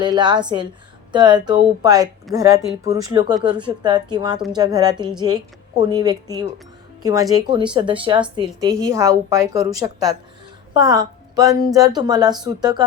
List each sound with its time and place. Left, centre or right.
0.0 s speech: centre